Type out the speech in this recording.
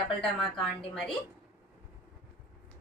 Double ధమాకా అండి మరి.